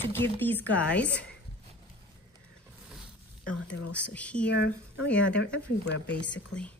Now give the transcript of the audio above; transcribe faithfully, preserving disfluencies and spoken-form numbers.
To give these guys. Oh, they're also here. Oh yeah, they're everywhere basically.